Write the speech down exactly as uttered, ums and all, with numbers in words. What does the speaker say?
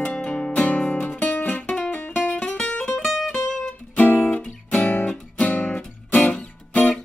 (no speech)